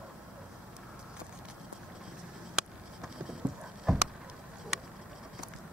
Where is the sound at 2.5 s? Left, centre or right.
Centre.